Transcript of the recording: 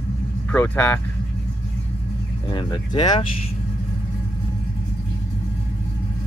ProTac and the dash.